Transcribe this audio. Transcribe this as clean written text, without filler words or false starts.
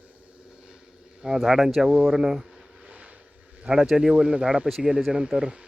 झाडांच्या वरनं, झाडाच्या लेवलनं झाडापाशी गेल्याच्या नंतर.